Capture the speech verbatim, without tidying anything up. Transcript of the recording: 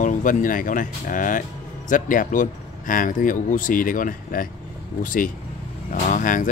Vân như này các bác này. Đấy, rất đẹp luôn. Hàng thương hiệu Gucci đây các bác này. Đây, Gucci. Đó, hàng rất.